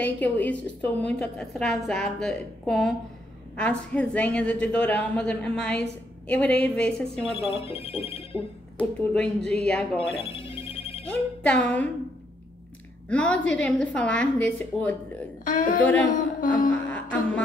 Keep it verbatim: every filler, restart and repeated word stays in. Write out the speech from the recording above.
Que eu estou muito atrasada com as resenhas de doramas, mas eu irei ver se assim eu boto o, o, o tudo em dia agora. Então, nós iremos falar desse o, dorama.